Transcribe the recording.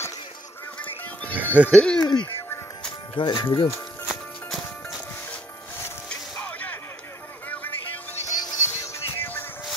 That's right, here we go.